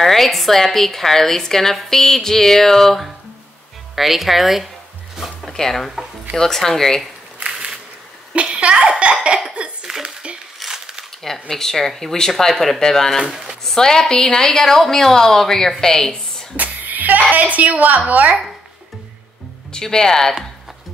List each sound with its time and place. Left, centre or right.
0.0 s a woman's voice: centre
3.9 s speech: centre
5.5 s a woman's voice: centre
7.4 s a sound: right
8.3 s a child's voice: right
9.6 s hiccup: right
10.6 s a sound: centre
11.2 s a woman's voice: centre
16.5 s a woman's voice: right
19.7 s a woman's voice: centre